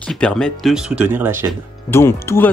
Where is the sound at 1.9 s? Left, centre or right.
Centre.